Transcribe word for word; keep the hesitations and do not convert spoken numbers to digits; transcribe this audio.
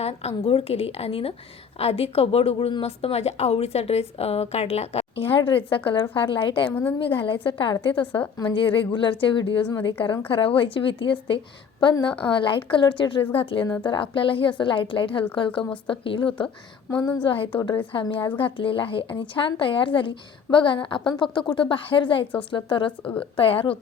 छान आंघोळ केली आणि ना आधी कबड उघडून मस्त माझ्या आवडीचा ड्रेस काढला. ह्या ड्रेसचा कलर फार लाईट आहे म्हणून मी घालायचं टाळते तसं, म्हणजे रेग्युलरच्या व्हिडिओजमध्ये, कारण खराब व्हायची भीती असते. पण ना लाईट कलरचे ड्रेस घातले ना तर आपल्यालाही असं लाईट लाईट हलकं हलकं मस्त फील होतं. म्हणून जो आहे तो ड्रेस हा मी आज घातलेला आहे आणि छान तयार झाली. बघा ना, आपण फक्त कुठं बाहेर जायचं असलं तरच तयार होतो.